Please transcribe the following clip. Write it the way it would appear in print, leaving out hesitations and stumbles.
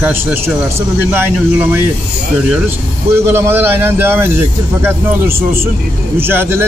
Karşılaşıyorlarsa bugün de aynı uygulamayı görüyoruz. Bu uygulamalar aynen devam edecektir. Fakat ne olursa olsun mücadele